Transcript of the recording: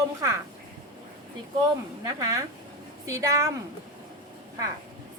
มค่ะ สีกรมนะคะ สีดำ ค่ะ